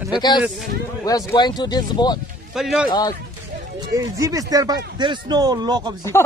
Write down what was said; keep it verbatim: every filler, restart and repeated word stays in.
Because we are going to this boat. But you know, Uh, jeep is there, but there is no lock of jeep.